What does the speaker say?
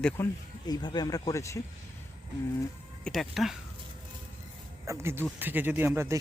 দেখুন এইভাবে আমরা করেছি। এটা একটা, আপনি দূর থেকে যদি আমরা দেখি।